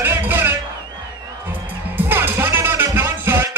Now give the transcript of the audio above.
Mansion inna the plant side.